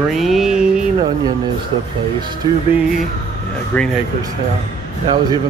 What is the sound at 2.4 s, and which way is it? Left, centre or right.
Music, centre.